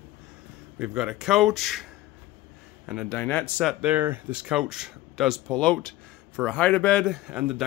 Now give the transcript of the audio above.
We've got a couch and a dinette set there. This couch does pull out for a hide-a-bed, and the